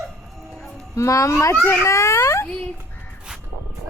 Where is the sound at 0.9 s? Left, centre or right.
Left.